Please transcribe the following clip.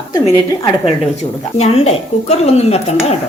10 minute അടുപ്പിലോട്ട് വെച്ച് കൊടുക്കാം. ഞണ്ട് കുക്കറിലൊന്നും വെക്കണ്ട കേട്ടോ.